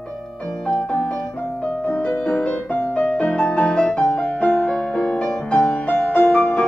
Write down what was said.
(no speech)